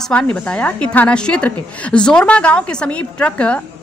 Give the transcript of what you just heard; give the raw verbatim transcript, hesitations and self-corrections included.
पासवान ने बताया कि थाना क्षेत्र के जोरमा गांव के समीप ट्रक।